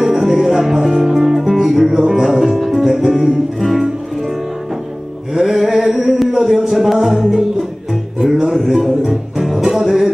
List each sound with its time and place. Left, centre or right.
0.0 s music: centre
5.3 s a sound: centre
6.7 s music: centre